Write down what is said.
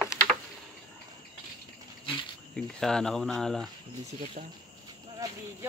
Sige, sana ka muna ala. Busy ka ta. Naka-video.